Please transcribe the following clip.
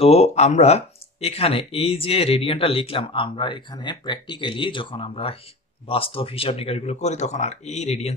তো আমরা এখানে এই যে রেডিয়ানটা লিখলাম, আমরা এখানে প্র্যাকটিক্যালি যখন আমরা বাস্তব হিসাব নিকাশগুলো করি তখন আর এই রেডিয়ান।